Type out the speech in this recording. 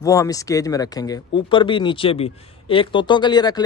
वो हम इस केज में रखेंगे, ऊपर भी नीचे भी। एक तोतों के लिए रख।